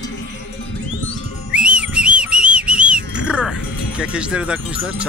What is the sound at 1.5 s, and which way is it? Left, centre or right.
Whistle, centre.